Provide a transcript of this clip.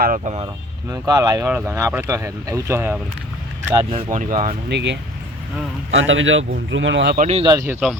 સારો તમારો. મેં કાલ આવ્યો હળો તને આપણે તો છે એવું તો છે આપણે આજનું પાણી પાવાનું નહીં કે. અને તમે જો ભૂંડરું મને વાહે પડ્યું ને તાર ક્ષેત્રમાં.